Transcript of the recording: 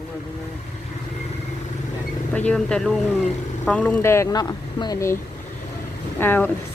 ไปยืมแต่ลุงของลุงแดงเนาะมื้อนี้ เอา